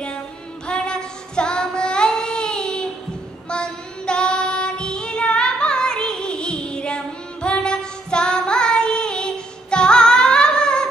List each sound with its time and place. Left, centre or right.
0.7 s child singing: centre